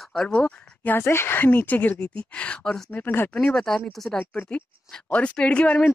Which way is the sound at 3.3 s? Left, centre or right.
Centre.